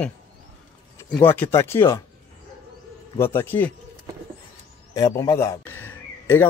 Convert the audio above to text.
Igual aqui tá aqui, ó. Igual tá aqui. É a bomba d'água. E